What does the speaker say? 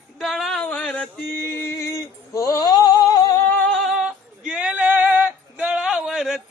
गळावरती, हो गेले गळावरती.